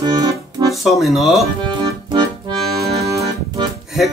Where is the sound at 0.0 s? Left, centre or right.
Centre.